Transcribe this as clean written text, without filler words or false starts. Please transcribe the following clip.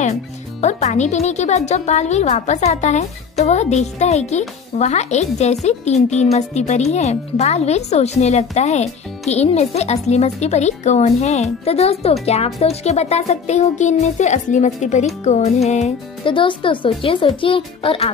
और पानी पीने के बाद जब बालवीर वापस आता है तो वह देखता है कि वहाँ एक जैसे तीन तीन मस्ती परी है। बालवीर सोचने लगता है कि इनमें से असली मस्ती परी कौन है। तो दोस्तों, क्या आप सोच के बता सकते हो कि इनमें से असली मस्ती परी कौन है? तो दोस्तों सोचिए सोचिए और आप।